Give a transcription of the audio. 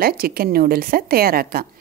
Chicken noodles തയ്യാറാക്കാം.